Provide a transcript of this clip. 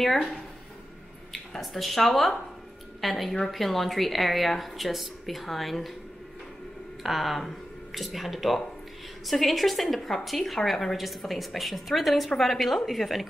Mirror. That's the shower and a European laundry area just behind the door. So if you're interested in the property, hurry up and register for the inspection through the links provided below. If you have any